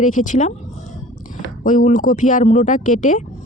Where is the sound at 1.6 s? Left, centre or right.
Left.